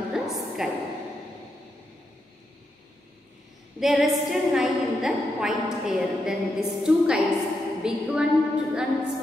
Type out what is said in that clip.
The sky. They rested high in the quiet air. Then these two kites, big one and